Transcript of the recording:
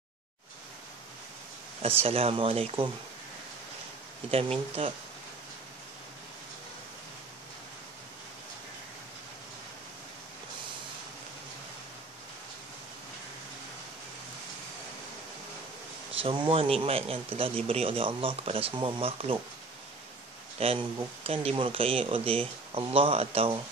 Assalamualaikum. Kita minta semua nikmat yang telah diberi oleh Allah kepada semua makhluk dan bukan dimurkai oleh Allah atau.